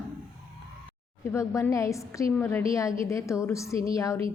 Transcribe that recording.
ಇವಾಗ ಬನ್ನಿ, ice cream ready ಆಗಿದೆ, ತೋರಿಸ್ತೀನಿ ಯಾವ ರೀತಿ.